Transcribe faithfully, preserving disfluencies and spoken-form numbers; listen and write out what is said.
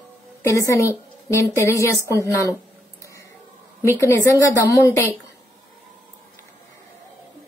తెలుసని నేను తెలియజేసుకుంటున్నాను. మీకు నిజంగా దమ్ముంటే.